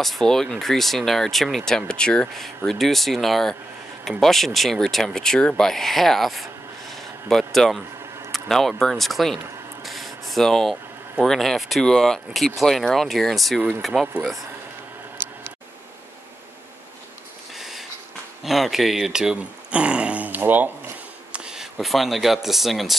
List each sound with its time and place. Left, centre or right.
0.0 s speech: centre
9.8 s a sound: centre
11.2 s speech: centre
13.6 s speech: right
17.6 s a sound: centre
18.4 s speech: centre
19.3 s speech: centre
21.3 s a sound: centre
21.7 s speech: centre